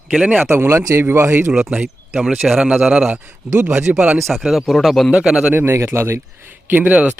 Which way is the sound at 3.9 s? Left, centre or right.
Right.